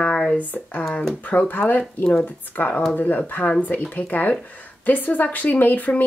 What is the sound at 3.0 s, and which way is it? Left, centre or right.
Speech, left.